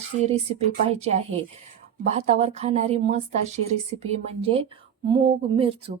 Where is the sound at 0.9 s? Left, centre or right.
Centre.